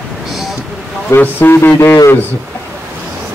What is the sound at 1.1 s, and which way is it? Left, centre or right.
Speech, left.